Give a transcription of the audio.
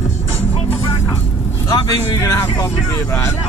I think we're gonna have a problem here, Brad.